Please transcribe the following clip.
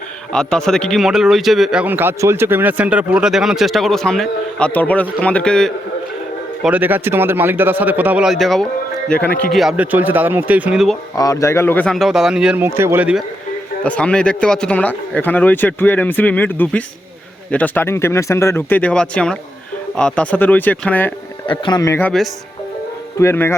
আর তার সাথে কী কী মডেল রয়েছে, এখন কাজ চলছে ক্যাবিনেট সেন্টারে, পুরোটা দেখানোর চেষ্টা করবো সামনে। আর তারপরে তোমাদেরকে পরে দেখাচ্ছি, তোমাদের মালিক দাদার সাথে কথা বলা দেখাবো যে এখানে কী কী আপডেট চলছে, দাদার মুখ থেকেই শুনিয়ে দেবো। আর জায়গার লোকেশানটাও দাদা নিজের মুখ থেকে বলে দিবে। তা সামনেই দেখতে পাচ্ছ তোমরা, এখানে রয়েছে 2 এর এমসিবি মিট 2 piece, যেটা স্টার্টিং ক্যাবিনেট সেন্টারে ঢুকতেই দেখা পাচ্ছি আমরা। আর তার সাথে রয়েছে এখানে একখানা mega base, 2 এর মেগা।